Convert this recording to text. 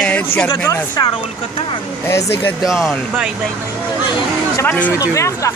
שהוא גדול סארול, קטן. איזה גדול. ביי ביי ביי. שמעתי שהוא נובח.